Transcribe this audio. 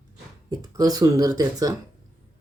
इतकं सुंदर त्याचं.